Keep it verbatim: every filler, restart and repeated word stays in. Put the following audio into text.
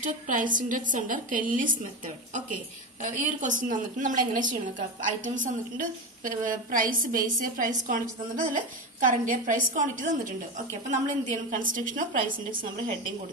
Price index under Kelly's method. Okay, ഈ ഒരു question തന്നിട്ട് നമ്മൾ എങ്ങനെ ചെയ്യണം നോക്കാം. ഐറ്റംസ് തന്നിട്ടുണ്ട്, price, base year price quantity തന്നിട്ടുണ്ട്, അതിൽ current year price quantity തന്നിട്ടുണ്ട്. ഓക്കെ, അപ്പൊ നമ്മൾ എന്ത് ചെയ്യണം? Construction of price index നമ്മൾ ഹെഡിങ് കൊടുത്തു.